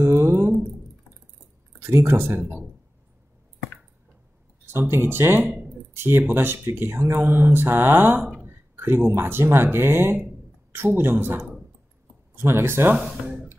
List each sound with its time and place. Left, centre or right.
0.0 s a sound: right
1.8 s speech: right
4.6 s speech: right
6.8 s mantra: right
8.5 s a sound: right
9.2 s mantra: right
10.1 s speech: right
12.5 s speech: right
12.9 s speech: centre
13.2 s speech: right